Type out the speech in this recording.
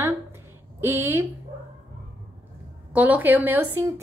E coloquei o meu cintinho.